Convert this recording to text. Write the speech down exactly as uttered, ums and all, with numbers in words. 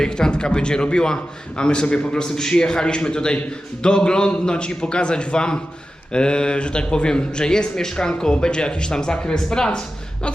Projektantka będzie robiła, a my sobie po prostu przyjechaliśmy tutaj doglądnąć i pokazać Wam, e, że tak powiem, że jest mieszkanko, będzie jakiś tam zakres prac. No.